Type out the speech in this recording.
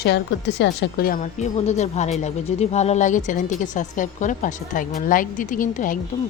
Share করতেছি, আশা করি আমার প্রিয় বন্ধুদের ভালোই লাগবে। যদি ভালো লাগে চ্যানেলটিকে সাবস্ক্রাইব করে পাশে থাকবেন, লাইক দিতে কিন্তু একদম।